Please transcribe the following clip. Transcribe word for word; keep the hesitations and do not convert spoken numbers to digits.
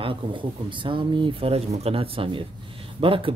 معاكم أخوكم سامي فرج من قناة سامي اف. بركب.